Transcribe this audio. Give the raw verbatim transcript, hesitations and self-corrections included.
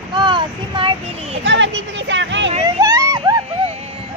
Oh, si Marvelyn. Ikaw magbibigay sa akin.